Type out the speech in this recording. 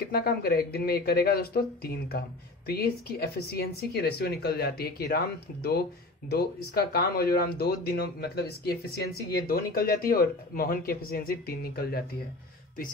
कितना काम करेगा एक दिन में? ये करेगा दोस्तों 3 काम। तो ये इसकी एफिशिएंसी की रेशियो निकल जाती है कि राम दो इसका काम और जो राम 2 दिनों, मतलब इसकी एफिशिएंसी ये 2 निकल जाती है और मोहन की एफिशिएंसी 3 निकल जाती है। तो इसी।